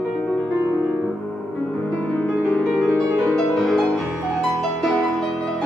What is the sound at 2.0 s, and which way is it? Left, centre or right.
Music, centre.